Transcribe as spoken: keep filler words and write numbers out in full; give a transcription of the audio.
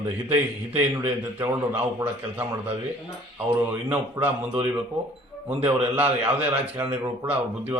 ಒಂದು ಹಿತ ಹಿತ ಹಿನ್ನುಡಿ ಅಂತ ತಗೊಂಡು ನಾವು ಕೂಡ ಕೆಲಸ ಮಾಡ್ತಾಯಿದ್ವಿ. ಅವರು ಇನ್ನೂ ಕೂಡ ಮುಂದುವರಿಬೇಕು. ಮುಂದೆ ಅವರೆಲ್ಲ ಯಾವುದೇ ರಾಜಕಾರಣಿಗಳು ಕೂಡ ಅವ್ರ ಬುದ್ಧಿವಾದ.